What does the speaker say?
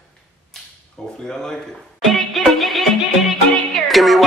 Hopefully I like it. Give me.